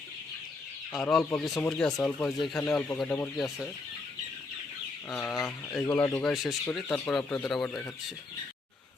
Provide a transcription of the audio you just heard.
আর অল্প কিছু মুরগি আছে, অল্প যে এখানে অল্প কটা মুরগি আছে, এগুলা ঢোকায় শেষ করি, তারপর আপনাদের আবার দেখাচ্ছি।